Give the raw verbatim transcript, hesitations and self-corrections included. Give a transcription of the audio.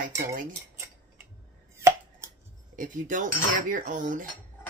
Filling. If you don't have your own,